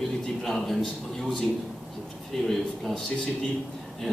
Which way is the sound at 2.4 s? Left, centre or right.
Centre.